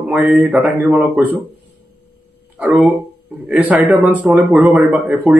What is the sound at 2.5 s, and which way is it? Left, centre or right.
Speech, centre.